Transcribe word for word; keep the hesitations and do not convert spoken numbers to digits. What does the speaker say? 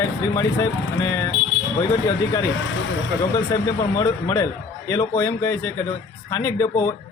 શ્રીમાળી સાહેબ અને વહીવટી અધિકારી જોગલ સાહેબને પણ મળ- મળેલ. એ લોકો એમ કહે છે કે જો સ્થાનિક ડેપો.